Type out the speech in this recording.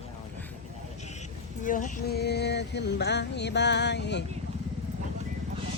ยกมือขึ้นบายบาย